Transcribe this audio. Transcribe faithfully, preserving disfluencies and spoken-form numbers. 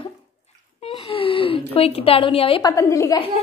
कोई कीटाणु नहीं आवे, ये पतंजलि का है।